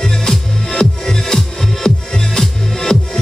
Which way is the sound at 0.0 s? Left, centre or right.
Centre.